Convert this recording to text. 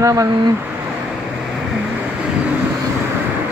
Naman.